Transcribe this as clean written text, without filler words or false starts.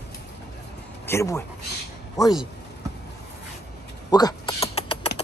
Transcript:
Get it, boy. Where is it? Wake up.